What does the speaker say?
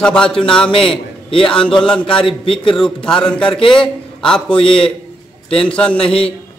सभा चुनाव में ये आंदोलनकारी विकृत रूप धारण करके आपको ये टेंशन नहीं।